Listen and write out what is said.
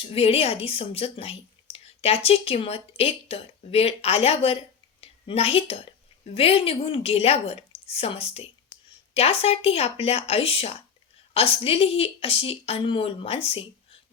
वेळेआधी समजत नाही. त्याची किंमत एकतर वेळ आल्यावर नाहीतर वेळ निघून गेल्यावर समजते. त्यासाठी आपल्या आयुष्यात असलेली ही अशी अनमोल माणसे.